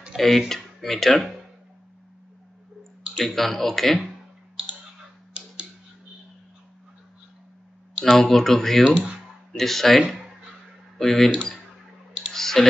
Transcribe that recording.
8 meter. Click on OK. Now go to view. This side we will select.